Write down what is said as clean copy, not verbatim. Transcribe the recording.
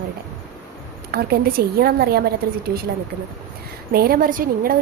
അവർക്ക് എന്ത് ചെയ്യണം എന്നറിയാൻ പറ്റാത്തൊരു സിറ്റുവേഷനിലാണ് നിൽക്കുന്നത്. നേരെ മറിച്ച് നിങ്ങളുടെ ഒരു